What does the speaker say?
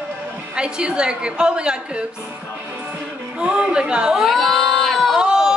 I choose their group. Oh my god, Coops. Oh my god. Oh my god. Oh.